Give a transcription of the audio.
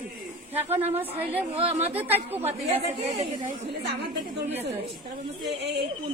এখন আমার ছেলে ও আমাদের তাই কোপাতে গেছে।